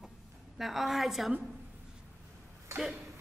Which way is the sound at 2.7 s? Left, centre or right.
Centre.